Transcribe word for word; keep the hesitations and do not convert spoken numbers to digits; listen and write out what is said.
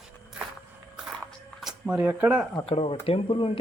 మరి ఎక్కడ అక్కడ ఒక టెంపుల్ ఉంటే.